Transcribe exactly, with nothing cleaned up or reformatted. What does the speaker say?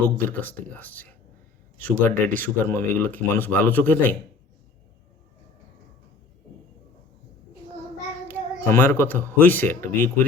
লোকদের কাছ থেকে আসছে। Sugar daddy, sugar মামি, এগুলো কি মানুষ ভালো চোখে নেয়? আমার কথা হয়েছে, একটা বিয়ে করে।